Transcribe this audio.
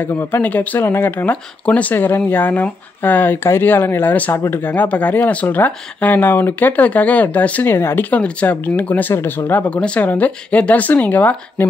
அப்போ இன்றைக்கி எபிசோட் என்ன காட்டுறாங்கன்னா, குணசேகரன், யானம், கரிகாலன் எல்லாரும் சாப்பிட்டுட்டு இருக்காங்க. அப்போ கரிகாலன் சொல்கிறான், நான் ஒன்று கேட்டதுக்காக தர்ஷினி என்னை அடிக்க வந்துடுச்சா அப்படின்னு குணசேகர்கிட்ட சொல்கிறான். அப்போ குணசேகரன் வந்து, ஏ தர்ஷினி இங்கே வா, நீ